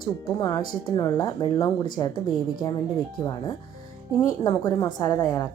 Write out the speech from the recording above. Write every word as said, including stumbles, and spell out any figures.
ഉപ്പും ആവശ്യത്തിനുള്ള വെള്ളവും കൂടി ചേർത്ത് വേവിക്കാൻ വേണ്ടി വെക്കുവാണ്. ഇനി നമുക്കൊരു മസാല തയ്യാറാക്കാം.